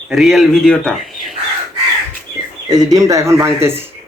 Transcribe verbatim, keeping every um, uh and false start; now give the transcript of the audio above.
Real ভিডিওটা। এই যে ডিমটা এখন ভাঙতেছি।